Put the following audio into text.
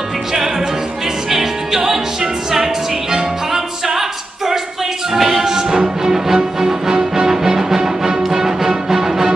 Picture. This is the good shit sexy Hans Sachs first place finch.